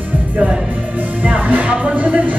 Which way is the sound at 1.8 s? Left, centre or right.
Right.